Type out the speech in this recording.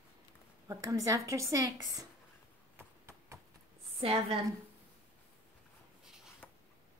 What comes after 6? 7.